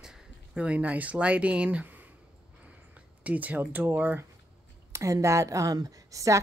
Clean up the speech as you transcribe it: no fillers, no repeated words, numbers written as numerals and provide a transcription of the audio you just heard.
Really nice lighting, detailed door, and that stack.